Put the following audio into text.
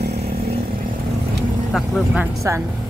Tacloban, saan?